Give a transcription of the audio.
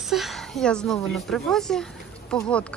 Все, я знову на Привозі. Погодка.